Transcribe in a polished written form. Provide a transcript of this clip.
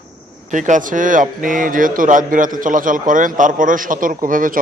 ঠিক আছে, আপনি যেহেতু রাত বিরাতে চলাচল করেন, তারপরে সতর্কভাবে।